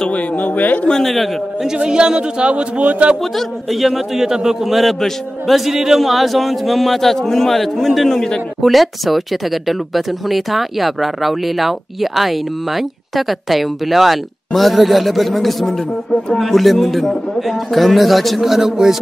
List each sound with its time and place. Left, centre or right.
0.1 s a man's voice: left
0.9 s speech: centre
1.9 s speech: right
2.8 s speech: right
3.3 s speech: centre
4.7 s speech: centre